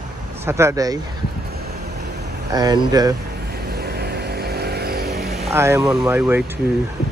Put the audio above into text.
Saturday, and I am on my way to